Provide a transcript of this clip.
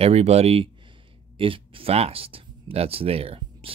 Everybody is fast that's there.